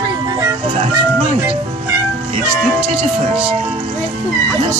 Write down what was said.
That's right. It's the Tittifers. Let's